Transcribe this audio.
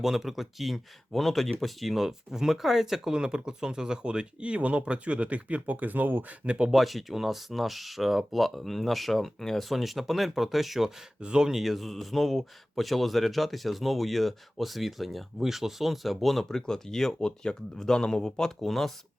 Або, наприклад, тінь, воно тоді постійно вмикається, коли, наприклад, сонце заходить, і воно працює до тих пір, поки знову не побачить у нас наша сонячна панель про те, що ззовні є знову почало заряджатися, знову є освітлення, вийшло сонце, або, наприклад, є, от як в даному випадку у нас.